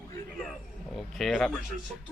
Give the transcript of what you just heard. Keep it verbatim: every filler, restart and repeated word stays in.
โอเคครับ